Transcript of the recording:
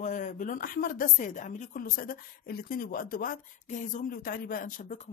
بلون أحمر ده ساده، اعمليه كله ساده، الاتنين يبقوا قد بعض. جهزهم لي وتعالي بقى نشبكهم.